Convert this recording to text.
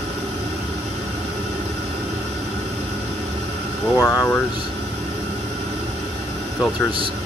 Blower hours, filters.